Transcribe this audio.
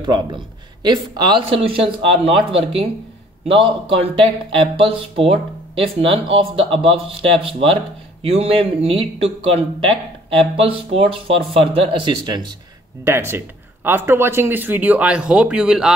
Problem. If all solutions are not working, now contact Apple support. If none of the above steps work, you may need to contact Apple support for further assistance. That's it. After watching this video, I hope you will